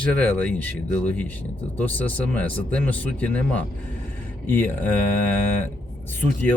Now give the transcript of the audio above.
Джерела інші ідеологічні, то все саме, за тими суті нема. І суть є.